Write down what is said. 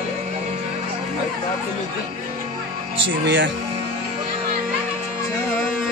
Chiwiya.